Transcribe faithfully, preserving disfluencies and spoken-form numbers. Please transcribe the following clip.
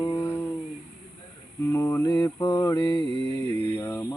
মনে পড়ে। আমার।